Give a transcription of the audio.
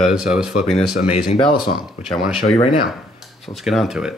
I was flipping this amazing balisong, which I want to show you right now. So let's get on to it.